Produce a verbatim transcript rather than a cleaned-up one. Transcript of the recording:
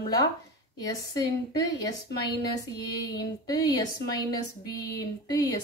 S into S minus A into S minus B into S.